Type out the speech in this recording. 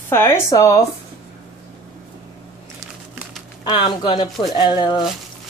First off, I'm gonna put a little